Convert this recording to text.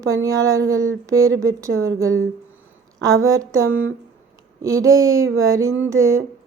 பணியாளர்கள் பேறு பெற்றவர்கள். அவர் தம் இடையை வரிந்து.